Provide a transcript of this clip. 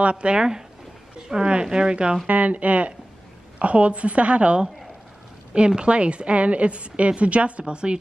Up there. All right, there we go. And it holds the saddle in place, and it's adjustable. So you